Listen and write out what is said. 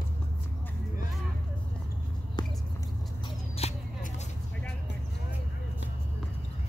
I got it.